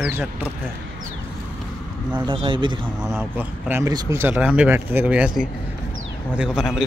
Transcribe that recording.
Sector है नाडा साहिब भी दिखाऊंगा मैं आपको। प्राइमरी स्कूल चल रहा है, हम भी बैठते थे कभी ऐसी। वो देखो प्राइमरी।